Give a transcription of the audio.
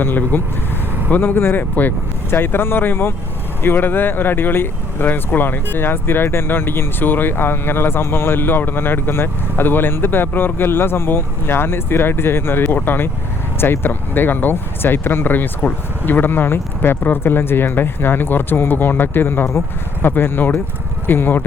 തന്നെ ലഭിക്കും. അപ്പോൾ നമുക്ക് നേരെ പോയേക്കാം. ചൈത്രം എന്ന് പറയുമ്പോൾ ഇവിടുത്തെ ഒരു അടിപൊളി ഡ്രൈവിംഗ് സ്കൂളാണ്. ഞാൻ സ്ഥിരമായിട്ട് എന്റെ വണ്ടിക്ക് ഇൻഷൂർ അങ്ങനെയുള്ള സംഭവങ്ങളെല്ലാം അവിടെ തന്നെ എടുക്കുന്നത്. അതുപോലെ എന്ത് പേപ്പർ വർക്ക് എല്ലാ സംഭവവും ഞാൻ സ്ഥിരമായിട്ട് ചെയ്യുന്ന ഒരു സ്പോട്ടാണ് ചൈത്രം. ഇതേ കണ്ടോ, ചൈത്രം ഡ്രൈവിംഗ് സ്കൂൾ. ഇവിടെ നിന്നാണ് പേപ്പർ വർക്കെല്ലാം ചെയ്യേണ്ടത്. ഞാൻ കുറച്ച് മുമ്പ് കോൺടാക്ട് ചെയ്തിട്ടുണ്ടായിരുന്നു. അപ്പോൾ എന്നോട് ഇങ്ങോട്ട്.